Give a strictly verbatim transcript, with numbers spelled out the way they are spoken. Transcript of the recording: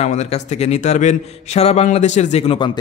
আমাদের কাছ থেকে নিতে পারবেন সারা বাংলাদেশের যে কোনো প্রান্তে।